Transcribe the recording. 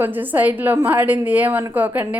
కొంచెం సైడ్లో మాడింది, ఏమనుకోకండి.